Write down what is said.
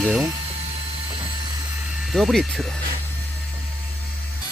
더블 히트.